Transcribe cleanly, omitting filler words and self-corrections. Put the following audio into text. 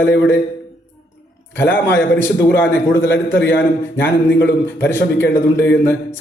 കലാമായ പരിശുദ്ധ ഖുർആനെ കൂടുതൽ അടുത്തറിയാനും ഞാനും നിങ്ങളും പരിശ്രമിക്കേണ്ടതുണ്ട് എന്ന്.